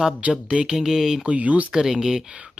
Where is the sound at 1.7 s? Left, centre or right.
Centre.